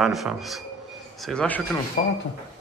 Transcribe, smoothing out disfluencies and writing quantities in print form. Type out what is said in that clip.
Falas. Vocês acham que não falta?